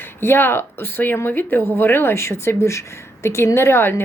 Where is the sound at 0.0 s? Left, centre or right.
Left.